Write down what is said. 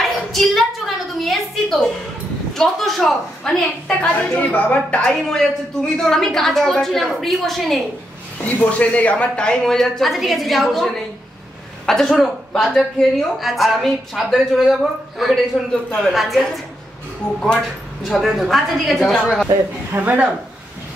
আরে চিল্লাচ্ছ কেন তুমি? এসছি তো, যত সব মানে একটা কাজের জন্য। বাবা টাইম হয়ে যাচ্ছে, তুমি তো আমি কাজ করছিলাম, ফ্রি বসে নেই। ফ্রি বসে নেই, আমার টাইম হয়ে যাচ্ছে। আচ্ছা ঠিক আছে, যাও তো। বসে নেই। আচ্ছা শোনো, ভাত টাত খেয়ে নিও, আর আমি সাবধানে চলে যাবো, তোমাকে টেনশন করতে হবে না, ঠিক আছে? ও গড, সাবধানে থেকো। আচ্ছা ঠিক আছে, যাও। হ্যাঁ ম্যাডাম।